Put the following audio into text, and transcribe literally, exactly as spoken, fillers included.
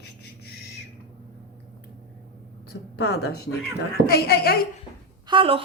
Co pada śnieg, tak? Ej, ej, ej! Halo,